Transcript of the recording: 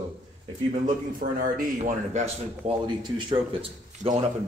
If you've been looking for an RD, you want an investment quality two-stroke that's going up and